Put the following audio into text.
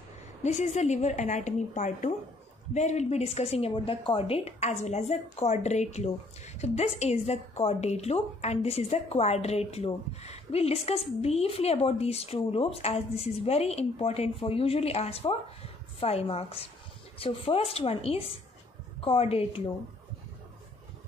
This is the liver anatomy part 2, where we'll be discussing about the caudate as well as the quadrate lobe. So this is the caudate lobe and this is the quadrate lobe. We'll discuss briefly about these two lobes as this is very important for usually asked for 5 marks. So first one is caudate lobe.